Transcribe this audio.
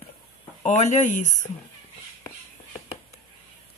Olha isso.